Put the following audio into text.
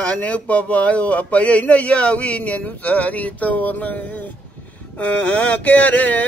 Ne pabayo apa ina yawi ne nusari tona kere.